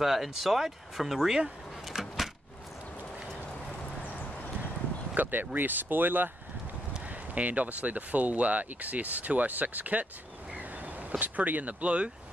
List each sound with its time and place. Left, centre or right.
0.0 s speech: centre
1.9 s door: centre
5.1 s speech: right
7.1 s speech: right
10.5 s a sound: right